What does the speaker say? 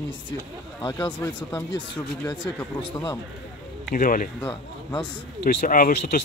Нести. А оказывается, там есть все библиотека, просто нам. Не давали? Да. Нас. То есть, а вы что-то